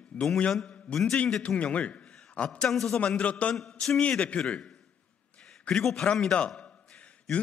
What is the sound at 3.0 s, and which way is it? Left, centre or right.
A man's voice, left.